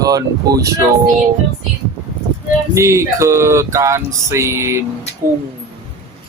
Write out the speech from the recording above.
ท่านผู้ชม นี่คือการซีลกุ้ง